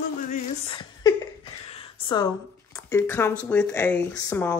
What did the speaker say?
Look at this. So it comes with a small